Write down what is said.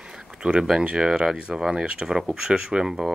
Który będzie realizowany jeszcze w roku przyszłym, bo